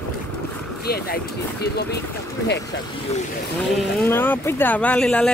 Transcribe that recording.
Tietäikin silloin viikko 9 No pitää välillä.